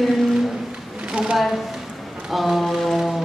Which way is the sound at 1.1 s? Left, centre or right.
Right.